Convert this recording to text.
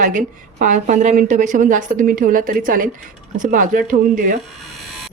लागेल. 15 मिनटंपेक्षा पण जास्त तुम्ही ठेवला तरी चालेल. असं बाजूला ठेवून देऊया.